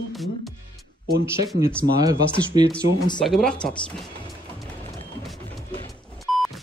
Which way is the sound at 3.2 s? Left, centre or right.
Centre.